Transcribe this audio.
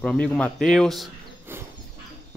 Pro amigo Matheus.